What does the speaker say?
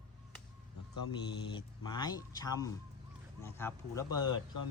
แล้วก็มีไม้ชำนะครับภูระเบิดก็